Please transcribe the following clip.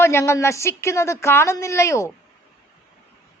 ഞങ്ങൾ നശിക്കുന്നത് കാണുന്നില്ലയോ?